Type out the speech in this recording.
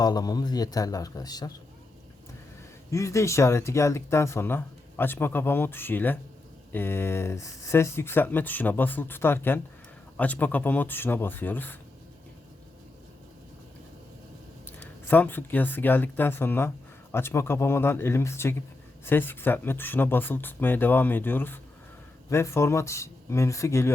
Bağlamamız yeterli arkadaşlar. Yüzde işareti geldikten sonra açma kapama tuşu ile ses yükseltme tuşuna basılı tutarken açma kapama tuşuna basıyoruz. Samsung yazısı geldikten sonra açma kapamadan elimizi çekip ses yükseltme tuşuna basılı tutmaya devam ediyoruz. Ve format menüsü geliyor.